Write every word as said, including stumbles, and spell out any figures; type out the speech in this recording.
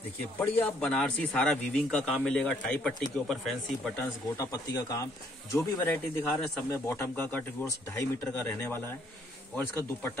देखिए बढ़िया बनारसी सारा वीविंग का काम मिलेगा, टाई पट्टी के ऊपर फैंसी बटन्स, गोटा पत्ती का काम। जो भी वैरायटी दिखा रहे हैं सब में बॉटम का कट व्यूअर्स ढाई मीटर का रहने वाला है। और इसका दुपट्टा।